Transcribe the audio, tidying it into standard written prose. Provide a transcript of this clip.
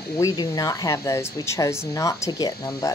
We do not have those. We chose not to get them, but